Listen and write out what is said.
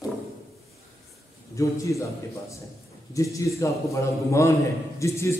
जो चीज़ आपके पास है, जिस चीज़ का आपको बड़ा गुमान है, जिस चीज़।